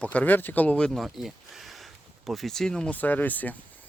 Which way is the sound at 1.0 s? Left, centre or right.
Centre.